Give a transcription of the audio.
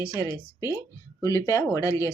చేసే రెసిపీ ఉల్లిపాయ వడలు.